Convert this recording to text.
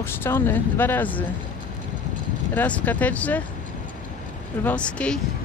Ochrzczony dwa razy. Raz w katedrze lwowskiej.